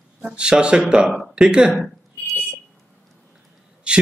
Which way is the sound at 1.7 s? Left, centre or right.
Centre.